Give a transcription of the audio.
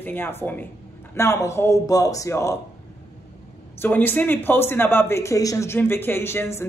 Out for me. Now I'm a whole boss, y'all. So when you see me posting about vacations, dream vacations, and